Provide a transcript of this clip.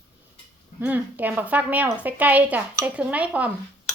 แกงบักฟักแมวใส่ไก่จ้ะใส่เครื่องในพร้อม